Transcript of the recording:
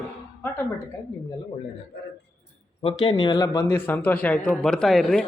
ಆಟೋಮೆಟಿಕ್ಕಾಗಿ ನಿಮಗೆಲ್ಲ ಒಳ್ಳೆಯದಾಗುತ್ತೆ. ಓಕೆ, ನೀವೆಲ್ಲ ಬಂದು ಸಂತೋಷ ಆಯಿತು, ಬರ್ತಾ ಇರ್ರಿ.